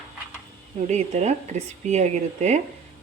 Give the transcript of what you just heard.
ನೋಡಿ, ಈ ಥರ ಕ್ರಿಸ್ಪಿಯಾಗಿರುತ್ತೆ.